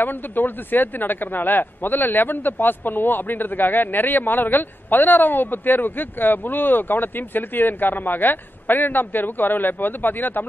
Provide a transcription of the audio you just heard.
11th 12th சேர்த்து நடக்கிறதுனால முதல்ல 11th pass பண்ணுவோம் அப்படின்றதுக்காக நிறைய மாணவர்கள் 16ஆம் வகுப்பு தேர்வுக்கு முழு கவனத்தையும் செலுத்தியதன் காரணமாக 12ஆம் தேர்வுக்கு வரவில்லை. இப்போ வந்து பாத்தீங்கன்னா.